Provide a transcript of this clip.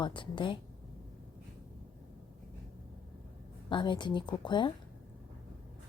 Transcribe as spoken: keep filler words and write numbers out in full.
같은데. 마음에 드니, 코코야?